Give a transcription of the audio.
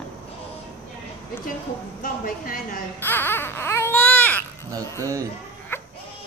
វាជើងគ្រប់ដល់8ខែនៅ នៅទេ។